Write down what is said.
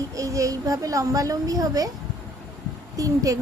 এই যে এইভাবে লম্বা লম্বি হবে তিনটে।